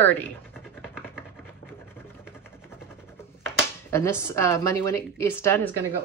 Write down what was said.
30. And this money, when it is done, is going to go